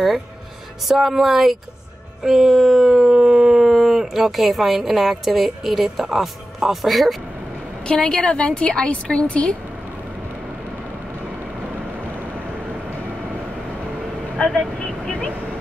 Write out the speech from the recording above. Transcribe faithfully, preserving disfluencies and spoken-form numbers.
So I'm like, mm, okay, fine. And I activated the off offer. Can I get a venti ice cream tea? A venti, excuse me?